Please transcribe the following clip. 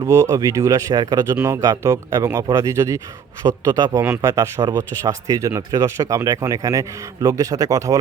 ভিডিওগুলো শেয়ার করার জন্য, ঘাতক এবং অপরাধী যদি সত্যতা প্রমাণ পায় তার সর্বোচ্চ শাস্তির জন্য। প্রিয় দর্শক, আমরা এখন এখানে লোকদের সাথে কথা বলার।